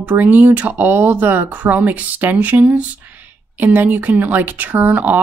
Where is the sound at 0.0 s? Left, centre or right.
Right.